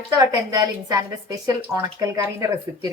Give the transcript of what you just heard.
അടുത്ത വട്ടം എന്തായാലും ഇൻസാനിന്റെ സ്പെഷ്യൽ ഉണക്കൽ കറീന്റെ റെസിപ്പി.